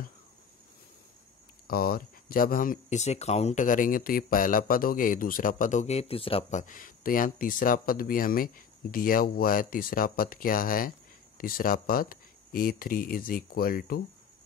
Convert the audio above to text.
और जब हम इसे काउंट करेंगे तो ये पहला पद हो गया, ये दूसरा पद हो गया, ये तीसरा पद। तो यहाँ तीसरा पद भी हमें दिया हुआ है। तीसरा पद क्या है? तीसरा पद a3 is equal to।